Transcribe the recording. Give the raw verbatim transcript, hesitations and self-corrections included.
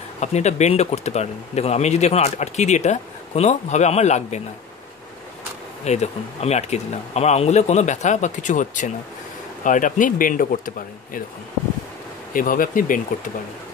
আপনি এটা বেন্ডও করতে পারেন। দেখুন, আমি যদি এখন আটকিয়ে দিই, এটা কোনোভাবে আমার লাগবে না। এই দেখুন, আমি আটকে দিলাম, আমার আঙুলে কোনো ব্যথা বা কিছু হচ্ছে না। আর এটা আপনি বেন্ডও করতে পারেন। এই দেখুন, এভাবে আপনি বেন্ড করতে পারেন।